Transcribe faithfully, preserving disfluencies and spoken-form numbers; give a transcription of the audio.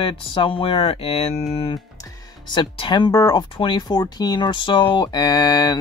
It somewhere in September of twenty fourteen or so, and